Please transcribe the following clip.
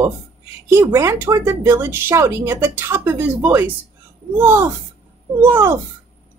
He ran toward the village shouting at the top of his voice, "Wolf! Wolf!"